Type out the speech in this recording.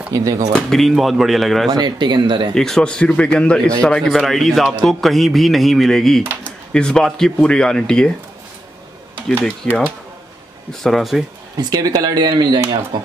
ये देखो भाई ग्रीन बहुत बढ़िया लग रहा है सर। 180 के अंदर है। 180 रुपए के अंदर इस तरह की वैरायटीज आपको कहीं भी नहीं मिलेगी, इस बात की पूरी गारंटी है। ये देखिए आप इस तरह से, इसके भी कलर डिजाइन मिल जाएंगे आपको।